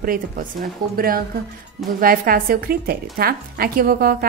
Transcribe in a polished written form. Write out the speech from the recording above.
Preta, pode ser na cor branca, vai ficar a seu critério, tá? Aqui eu vou colocar